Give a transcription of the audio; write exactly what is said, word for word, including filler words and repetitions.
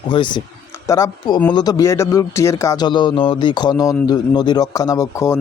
হয়েছে। তারা মূলত বিআইডব্লিউটিএ এর কাজ হলো নদী খনন, নদী রক্ষণাবেক্ষণ।